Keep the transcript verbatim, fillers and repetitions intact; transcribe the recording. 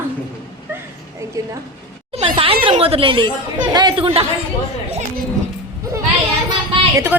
Thank you. మరి సాయంత్రం పోతుర్లేండి, దా ఎత్తుకుంటా, ఎత్తుకో.